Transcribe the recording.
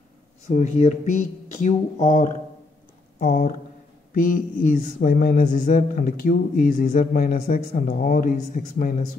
So here P, Q, R, R, P is y minus z and Q is z minus x and R is x minus